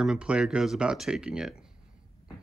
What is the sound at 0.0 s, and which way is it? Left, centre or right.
Speech, centre.